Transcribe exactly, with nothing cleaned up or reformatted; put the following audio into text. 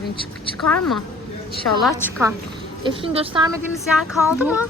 Çık, çıkar mı? İnşallah çıkar. Eflin, göstermediğimiz yer kaldı mı?